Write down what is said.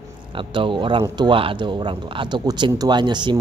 Atau orang tua atau kucing tuanya si.